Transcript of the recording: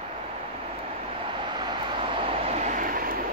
(no speech)